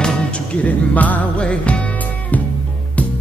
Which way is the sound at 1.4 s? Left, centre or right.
Left.